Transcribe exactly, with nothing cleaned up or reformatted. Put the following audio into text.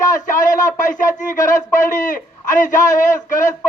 त्या शाळेला पैशाची गरज पडली आणि ज्या वेळेस गरज.